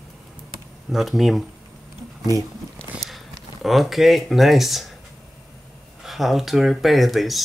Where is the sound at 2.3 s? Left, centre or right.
Right.